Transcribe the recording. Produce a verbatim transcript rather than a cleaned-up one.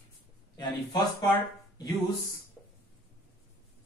यानी first part use.